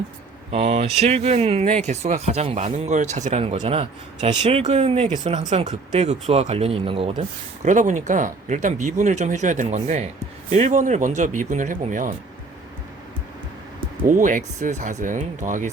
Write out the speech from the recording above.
실근의 개수가 가장 많은 걸 찾으라는 거잖아. 자, 실근의 개수는 항상 극대극소와 관련이 있는 거거든. 그러다 보니까 일단 미분을 좀 해줘야 되는 건데, 1번을 먼저 미분을 해보면 5x 4승 더하기.